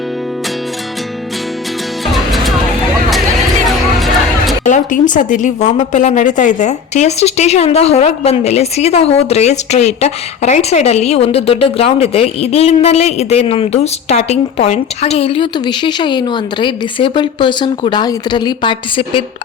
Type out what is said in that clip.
ಕೆಲವು teams ಅದಿಲ್ಲಿ warm up ಎಲ್ಲ ನಡೀತಾ ಇದೆ. CST station ಇಂದ ಹೊರಗೆ ಬಂದ್ಮೇಲೆ ಸೀದಾ ಹೋದ್ರೆ straight right side ಅಲ್ಲಿ ಒಂದು ದೊಡ್ಡ ಗ್ರೌಂಡ್ ಇದೆ. ಇಲ್ಲಿಂದಲೇ ಇದೆ ನಮ್ದು ಸ್ಟಾರ್ಟಿಂಗ್ ಪಾಯಿಂಟ್. ಹಾಗೆ ಇಲ್ಲಿ ಒಂದು ವಿಶೇಷ ಏನು ಅಂದ್ರೆ, ಡಿಸೇಬಲ್ಡ್ ಪರ್ಸನ್ ಕೂಡ ಇದರಲ್ಲಿ ಪಾರ್ಟಿಸಿಪೇಟ್.